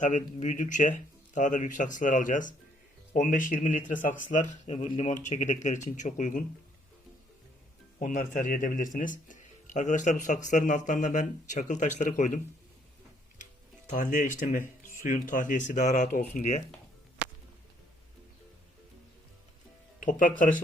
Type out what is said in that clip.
Tabi büyüdükçe daha da büyük saksılar alacağız. 15-20 litre saksılar bu limon çekirdekler için çok uygun. Onları tercih edebilirsiniz. Arkadaşlar, bu saksıların altlarına ben çakıl taşları koydum. Tahliye işlemi, suyun tahliyesi daha rahat olsun diye. Toprak karışımı.